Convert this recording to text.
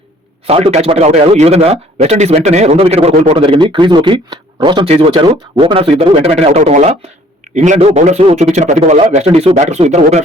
Salt catch పట్టగా out అయ్యారు. ఈ విధంగా వెస్టిండీస్ వెంటనే రెండో వికెట్ కూడా కోల్పోవడం జరిగింది. క్రీజ్ లోకి రోస్టన్ చేజ్ వచ్చారు. ఓపెనర్స్ ఇద్దరు వెంట వెంటనే అవుట్ అవడం వల్ల, ఇంగ్లాండ్ బౌలర్స్ చూపించిన ప్రతిభ వల్ల West Indies batters ఇద్దరు ఓపెనర్స్.